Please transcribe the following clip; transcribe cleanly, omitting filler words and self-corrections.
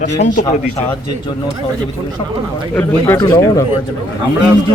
শান্ত করে দিয়েছে। সাহায্যের জন্য, সহযোগিতার জন্য সব। আমরা।